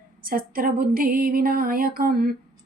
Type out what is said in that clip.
शस्त्रबुद्धिविनायकम्.